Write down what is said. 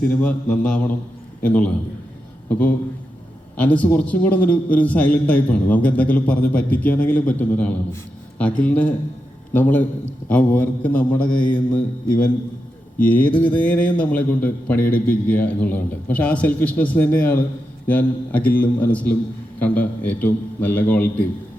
Cinema നന്നാവണം എന്നുള്ളതാണ്. അപ്പോൾ അനസ് കുറച്ചും കൂടെ ഒരു സൈലന്റ് ടൈപ്പാണ്. നമുക്ക് എന്തെങ്കിലും പറഞ്ഞ് പറ്റിക്കാനെങ്കിലും പറ്റുന്ന ഒരാളാണ്. അഖിലിനെ നമ്മൾ ആ വർക്ക് നമ്മുടെ കയ്യിൽ നിന്ന് ഇവൻ ഏത് വിധേനയും നമ്മളെ കൊണ്ട് പണിയെടുപ്പിക്കുക എന്നുള്ളതുണ്ട്. പക്ഷെ ആ സെൽഫിഷ്നെസ് തന്നെയാണ് ഞാൻ അഖിലിലും അനസിലും കണ്ട ഏറ്റവും നല്ല ക്വാളിറ്റി.